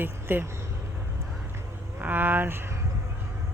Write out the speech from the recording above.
দেখতে। আর।